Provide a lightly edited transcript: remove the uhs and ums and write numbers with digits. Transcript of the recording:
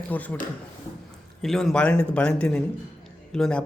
ತೋರಿಸ್ಬಿಡ್ತೀನಿ. ಇಲ್ಲಿ ಒಂದು ಬಾಳೆಹಣ್ಣು ಇತ್ತು, ಬಾಳೆಹಣ್ಣು ತಿಂದೀನಿ. ಇಲ್ಲೊಂದು.